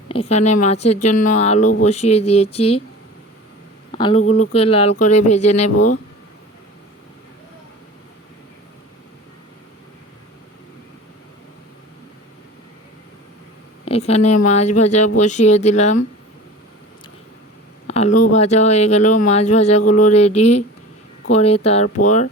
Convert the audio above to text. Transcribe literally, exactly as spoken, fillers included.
এখানে মাছের জন্য আলু বসিয়ে দিয়েছি। আলুগুলোকে লাল করে ভেজে নেব। এখানে মাছ ভাজা বসিয়ে দিলাম। আলু ভাজা হয়ে গেল, মাছ ভাজাগুলো রেডি করে তারপর।